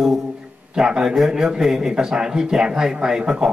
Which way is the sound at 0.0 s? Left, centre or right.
Centre.